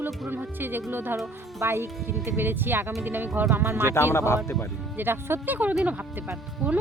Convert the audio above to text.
পূরণ হচ্ছে, যেগুলো ধরো বাইক কিনতে পেরেছি, আগামী দিনে আমি ঘর, আমার মাটির যেটা আমরা ঘর, ভাবতে পারি, যেটা সত্যি কোনোদিনও ভাবতে পারত কোনো।